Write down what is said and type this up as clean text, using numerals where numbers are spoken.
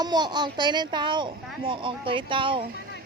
หมวกออกตวยนะเจ้า หมวกออกตวยเจ้า